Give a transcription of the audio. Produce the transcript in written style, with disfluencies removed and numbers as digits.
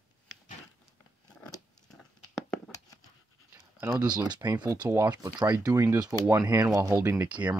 I know this looks painful to watch, but try doing this with one hand while holding the camera.